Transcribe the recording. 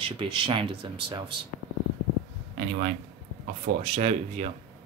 Should be ashamed of themselves. Anyway, I thought I'd share it with you.